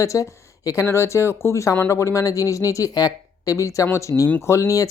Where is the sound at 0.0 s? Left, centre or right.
Left.